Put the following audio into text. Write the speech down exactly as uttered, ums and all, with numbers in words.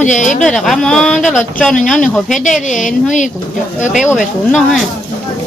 Giờ ít là cái món đó là cho nó nhỏ này hộp hết đây thì thôi cũng bé ô bé cũng nó ha.